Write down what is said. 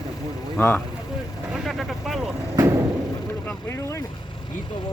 હા. 50% પાલો થોડું કામ પડ્યું હોય ને. ઈ તો.